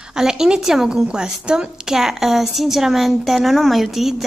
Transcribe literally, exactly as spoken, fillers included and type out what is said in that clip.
Allora, iniziamo con questo che eh, sinceramente non ho mai utilizzato.